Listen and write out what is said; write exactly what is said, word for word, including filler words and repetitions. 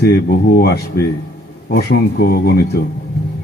বহু আসবে, অসংখ্য অগণিত।